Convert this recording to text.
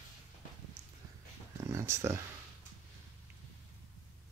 And that's the